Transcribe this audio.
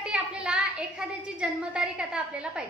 आपल्याला एखाद्याची जन्मतारीख आता आपल्याला पाहिजे.